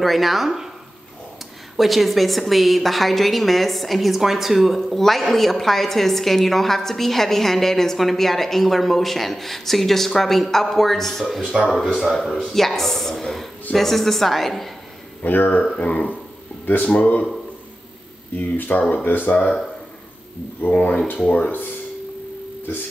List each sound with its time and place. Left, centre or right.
0.0 s a woman's voice: centre
1.8 s a woman's voice: centre
11.4 s speech: centre
11.7 s a woman's voice: centre
15.2 s speech: left
15.7 s speech: left
18.3 s speech: left
20.6 s speech: left